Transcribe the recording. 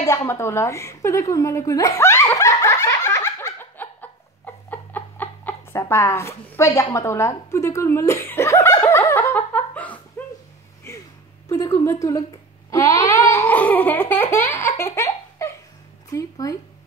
Pwede ako matulog? Pwede ko malaguna. Isa pa. Pwede ako matulog? Pwede ko malaguna. Pwede ko matulog. Sì, poi?